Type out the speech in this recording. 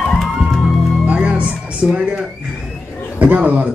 I got a lot of.